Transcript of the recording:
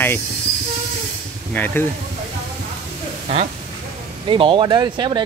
Ngày thứ hả? Đi bộ qua đây, xéo qua đây.